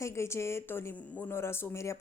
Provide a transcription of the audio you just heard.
થઈ ગઈ છે, તો લીંબુનો રસ ઉમેર્યા.